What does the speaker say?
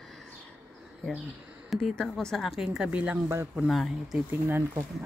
Yan. Dito ako sa aking kabilang balkonahe. Titingnan ko kung